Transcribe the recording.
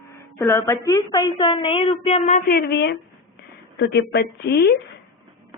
ચલો, 25 પૈસાને રૂપિયામાં ફેરવીએ તો કે 25.